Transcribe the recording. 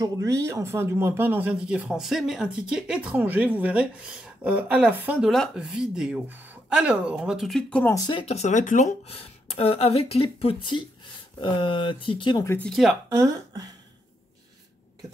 Aujourd'hui, enfin du moins pas un ancien ticket français, mais un ticket étranger, vous verrez à la fin de la vidéo. Alors, on va tout de suite commencer, car ça va être long, avec les petits tickets, donc les tickets à 1.